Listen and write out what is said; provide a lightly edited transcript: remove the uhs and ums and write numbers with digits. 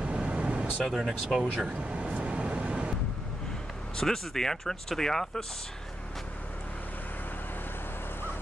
Southern exposure. So this is the entrance to the office.